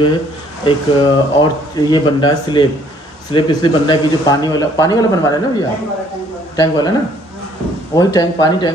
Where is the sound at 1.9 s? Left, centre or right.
Centre.